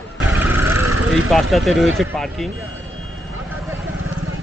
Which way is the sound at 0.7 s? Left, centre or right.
Right.